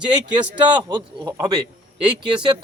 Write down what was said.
যে এই কেসটা হবে, এই কেসে।